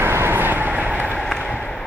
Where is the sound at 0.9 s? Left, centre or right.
Left.